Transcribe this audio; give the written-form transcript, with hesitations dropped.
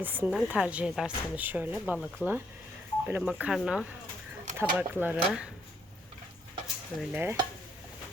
Hangisinden tercih ederseniz şöyle balıklı. Böyle makarna tabakları. Böyle.